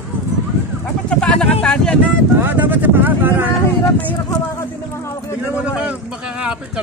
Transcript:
Dapat sa paa nakatali, ano? Oo, dapat sa paa para ano. Mahirap, mahirap hawakan din ng mahawak. Tingnan mo naman, makakapit ka.